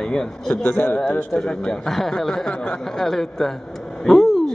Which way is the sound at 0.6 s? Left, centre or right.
Left.